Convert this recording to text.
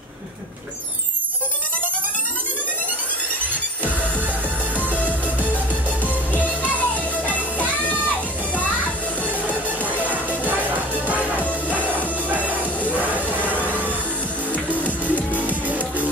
みんなで一緒にさあ行くぞ。